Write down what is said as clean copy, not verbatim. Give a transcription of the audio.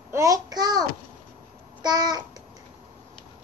Wake up, Dad.